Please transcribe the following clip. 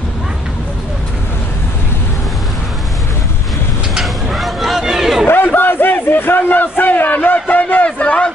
البوعزيزي خلصية لا تنازل.